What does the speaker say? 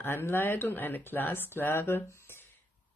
Anleitung, eine glasklare